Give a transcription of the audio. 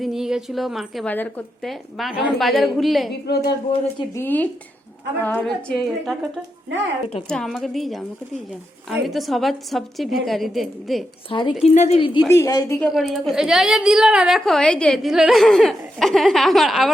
নিয়ে গেছিল মাকে বাজার করতে। মা কেমন বাজার ঘুরলে? বিপ্লদার বউর হচ্ছে বিট আর হচ্ছে টাকাটা। আচ্ছা, আমাকে দিয়ে যা, আমাকে দিয়ে যা, আমি তো সবার সবচেয়ে ভিখারি। দে দে। শাড়ি কিনা দিলি দিদি, এইদিকে আবার ইয়ে করতে। এই যে দিল না, দেখো, এই যে দিল না। আমার।